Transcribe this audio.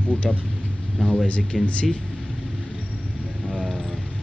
Boot up now. As you can see,